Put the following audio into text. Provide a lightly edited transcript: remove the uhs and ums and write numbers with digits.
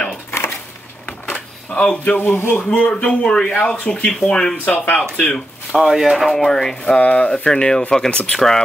Oh, don't worry. Alex will keep pouring himself out too. Oh yeah, don't worry. If you're new, fucking subscribe.